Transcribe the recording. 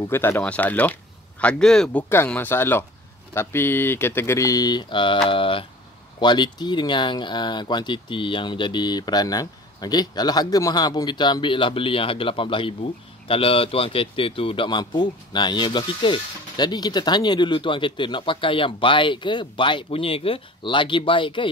Ke tak ada masalah. Harga bukan masalah. Tapi kategori kualiti dengan kuantiti yang menjadi peranan. Okey, kalau harga mahal pun kita ambil lah beli yang harga 18,000. Kalau tuan kereta tu tak mampu, nah ini belah kita. Jadi kita tanya dulu tuan kereta nak pakai yang baik ke, baik punya ke, lagi baik ke.